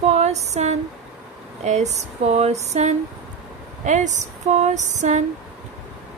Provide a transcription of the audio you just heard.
For sun, S for sun, S for sun.